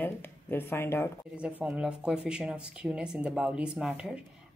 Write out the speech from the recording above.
We'll find out. There is a formula of coefficient of skewness in the Bowley's matter.